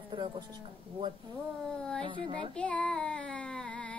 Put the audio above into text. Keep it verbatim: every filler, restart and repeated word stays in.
Второе окошечко. Вот. Ой, сюда Ага. пять.